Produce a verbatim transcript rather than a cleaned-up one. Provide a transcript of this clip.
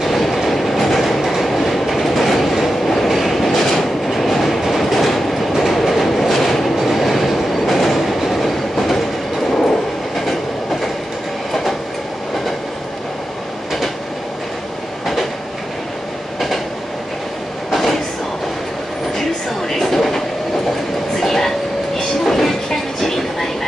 十三、十三です。次は西宮北口に停まります。